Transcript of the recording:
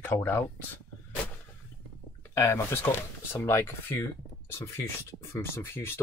Cold out. I've just got some like from some few.